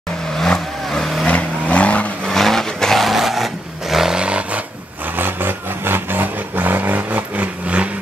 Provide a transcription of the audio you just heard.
(no speech)